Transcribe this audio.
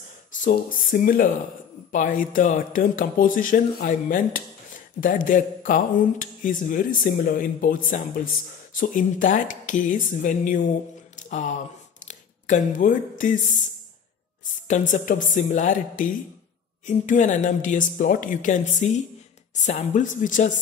So similar, by the term composition, I meant that their count is very similar in both samples. So in that case, when you convert this concept of similarity into an NMDS plot, you can see samples which are